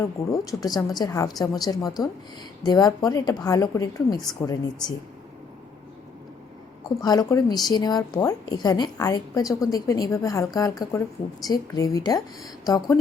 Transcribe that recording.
গুঁড়ো ছোটো চামচের হাফ চামচের মতন দেওয়ার পর এটা ভালো করে একটু মিক্স করে নিচ্ছি। খুব ভালো করে মিশিয়ে নেওয়ার পর এখানে আরেকবার যখন দেখবেন এইভাবে হালকা হালকা করে ফুটছে গ্রেভিটা, তখন।